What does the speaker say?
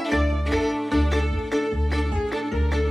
(no speech)